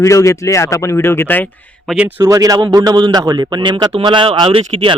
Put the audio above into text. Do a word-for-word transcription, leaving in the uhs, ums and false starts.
Video घेतले, आता पण व्हिडिओ घेत आहे. म्हणजे सुरुवातीला आपण बोंडमधून दाखवले, पण नेमका तुम्हाला ॲव्हरेज किती आला?